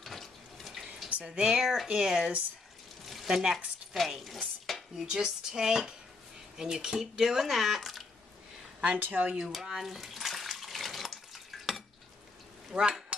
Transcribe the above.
So there is the next phase. You just take and you keep doing that until you run.